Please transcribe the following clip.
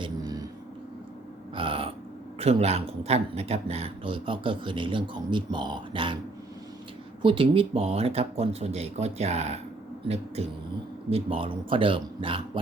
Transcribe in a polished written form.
เป็น เครื่องรางของท่านนะครับนะโดยเฉพาะก็คือในเรื่องของมีดหมอนะ พูดถึงมีดหมอนะครับ คนส่วนใหญ่ก็จะนึกถึงมีดหมอหลวงพ่อเดิมนะ